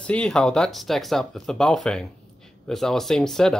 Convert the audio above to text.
See how that stacks up with the Baofeng with our same setup.